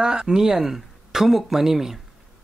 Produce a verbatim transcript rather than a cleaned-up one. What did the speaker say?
Niyan thumuk manimi.